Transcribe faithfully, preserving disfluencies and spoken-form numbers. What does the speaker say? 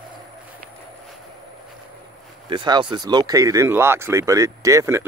This house is located in Loxley, but it definitely